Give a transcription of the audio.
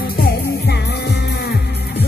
Thêm xa.